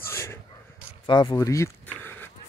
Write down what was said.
Favorito.